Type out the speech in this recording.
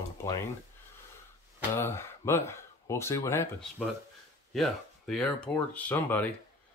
On the plane. But we'll see what happens. But yeah, the airport, somebody.